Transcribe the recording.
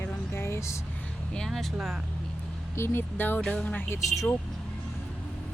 Karon guys, yan sila init daw daghang na heat stroke.